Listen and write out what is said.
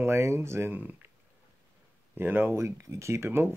Lanes, and, you know, we keep it moving.